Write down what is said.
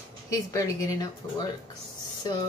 He's barely getting up for work, so.